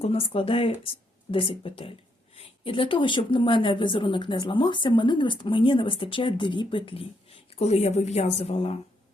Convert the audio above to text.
У нас складає 10 петель. І для того, щоб на мене візерунок не зламався, мені не вистачає дві петлі. І коли я вив'язувала